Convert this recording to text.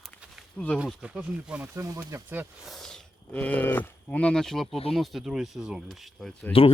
Тут загрузка теж непогана. Це молодняк. Це вона почала плодоносити другий сезон, я вважаю. Це Другий.